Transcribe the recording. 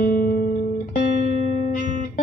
(no speech)